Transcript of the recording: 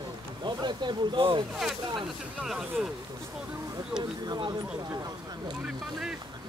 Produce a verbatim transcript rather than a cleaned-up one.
Dobre, Cebul, dobre.